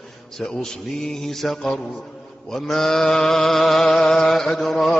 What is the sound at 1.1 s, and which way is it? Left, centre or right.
Mantra, centre.